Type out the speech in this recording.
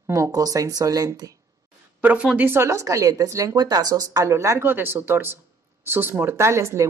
Mocosa insolente. Profundizó los calientes lengüetazos a lo largo de su torso. Sus mortales.